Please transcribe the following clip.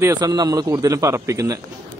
ദിവസമാണ് നമ്മൾ കൂടുതലും പറപ്പിക്കുന്നത്.